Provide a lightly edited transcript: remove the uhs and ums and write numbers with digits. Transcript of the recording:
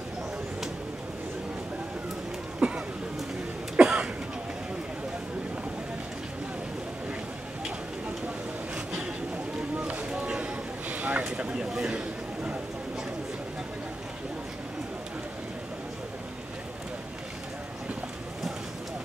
Haya, kita kuja mbele.